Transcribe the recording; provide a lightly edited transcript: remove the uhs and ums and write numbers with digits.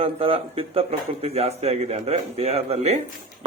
ನಂತರ ಪಿತ್ತ ಪ್ರಕೃತಿ ಜಾಸ್ತಿ ಆಗಿದೆ ಅಂದ್ರೆ ದೇಹದಲ್ಲಿ.